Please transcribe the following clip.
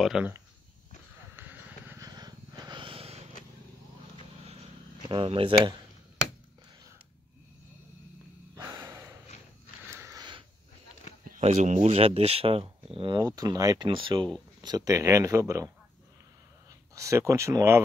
Né? Ah, mas é. Mas o muro já deixa um outro naipe no seu terreno, viu, Abraão? Você continuava.